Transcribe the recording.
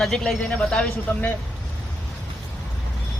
નજીક લઈ જઈને બતાવીશું તમને.